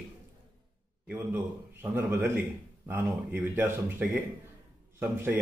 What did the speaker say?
ಈ ಒಂದು ಸಂದರ್ಭದಲ್ಲಿ ನಾನು ಈ ವಿದ್ಯಾಸಂಸ್ಥೆಗೆ ಸಂಸ್ಥೆಯ.